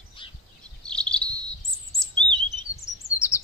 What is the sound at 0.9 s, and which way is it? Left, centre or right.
Bird, centre.